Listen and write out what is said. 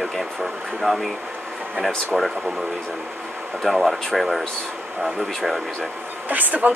Game for Konami, and I've scored a couple movies, and I've done a lot of trailers, movie trailer music. That's the one.